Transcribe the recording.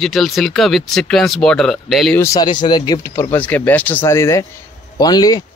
Digital silk with sequence border, daily use sarees ಇದೆ. Gift ಪರ್ಪಸ್ಗೆ best ಸಾರಿ ಇದೆ. Only.